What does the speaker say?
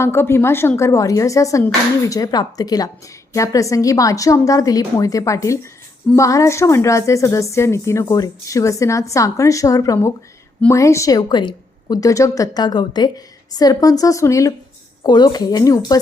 Bhimashankar warriors या संघांनी विजय प्राप्त केला. या प्रसंगी माजी आमदार दिलीप मोहिते पाटील, महाराष्ट्र मंडळाचे सदस्य नितीन गोरे, शिवसेना चाकण शहर प्रमुख महेश शेवकरी, उद्योजक दत्ता गवते, सरपंच सुनील कोळोखे यांनी उपस्थित.